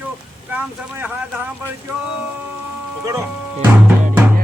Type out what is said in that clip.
કામ સમય હાથ સાંભળજો.